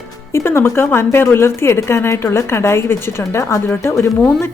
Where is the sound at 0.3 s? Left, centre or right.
Left.